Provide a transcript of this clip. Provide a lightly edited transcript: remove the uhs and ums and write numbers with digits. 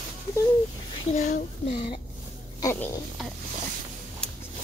You know, mad at me. I don't care.